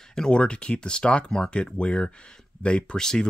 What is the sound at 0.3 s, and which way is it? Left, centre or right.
Speech, left.